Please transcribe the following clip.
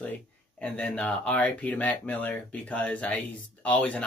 And then R.I.P. to Mac Miller, because he's always an